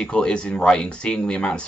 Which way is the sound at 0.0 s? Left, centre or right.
Centre.